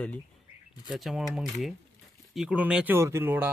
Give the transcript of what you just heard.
झाली, त्याच्यामुळं मग हे इकडून याच्यावरती लोड.